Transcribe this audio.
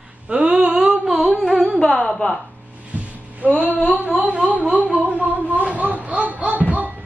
Baba.